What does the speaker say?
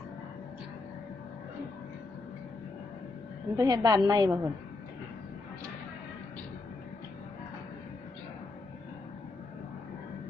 มันไปเฮ็ดบ้านใหม่บ่พุ่น